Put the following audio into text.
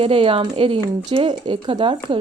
Tereyağım eriyince kadar.